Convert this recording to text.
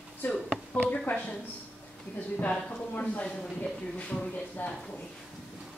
So hold your questions, because we've got a couple more slides I want to get through before we get to that point.